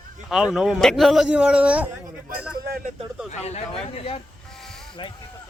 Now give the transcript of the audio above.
આવ નવો. ટેકનોલોજી વાળો હે.